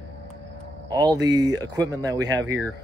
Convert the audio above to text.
All the equipment that we have here.